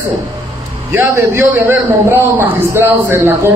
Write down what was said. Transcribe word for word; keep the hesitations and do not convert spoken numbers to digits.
Ya debió de haber nombrado magistrados en la Corte.